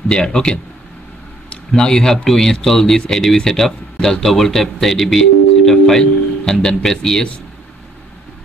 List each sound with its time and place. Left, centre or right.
0.1 s speech: centre
1.8 s speech: centre